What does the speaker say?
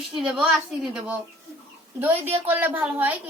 মিষ্টি দেবো আর চিনি দেবো। দই দিয়ে করলে ভালো হয়।